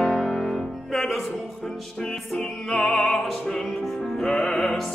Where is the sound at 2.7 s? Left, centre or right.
Centre.